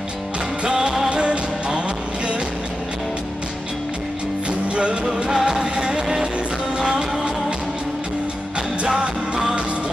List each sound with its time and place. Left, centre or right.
1.0 s music: right
4.5 s music: right
5.0 s music: centre
9.0 s music: right